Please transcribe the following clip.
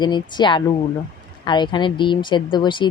নিচ্ছি আলুগুলো। আর এখানে ডিম সেদ্ধ বসিয়ে।